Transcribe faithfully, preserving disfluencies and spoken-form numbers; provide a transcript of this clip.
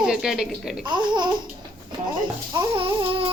കടുക്ക് കടുക്ക്.